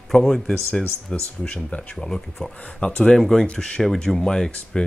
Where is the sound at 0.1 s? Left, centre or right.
Centre; by 2.0 s left.